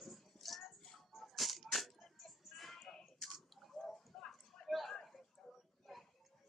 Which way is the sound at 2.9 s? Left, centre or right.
Centre.